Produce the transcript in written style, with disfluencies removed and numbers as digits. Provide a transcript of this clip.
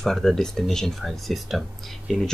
For the destination file system. یعنی.